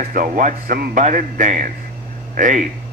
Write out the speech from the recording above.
To watch somebody dance. Hey.